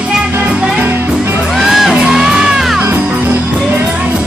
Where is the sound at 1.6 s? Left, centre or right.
Centre.